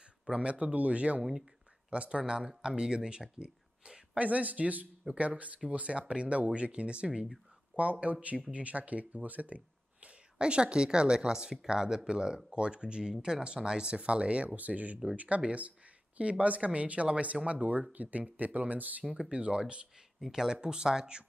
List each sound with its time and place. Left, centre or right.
0.3 s speech: right
2.0 s speech: centre
4.2 s speech: right
10.0 s speech: right
19.0 s speech: right
20.2 s speech: centre